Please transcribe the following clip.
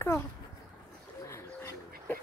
Go.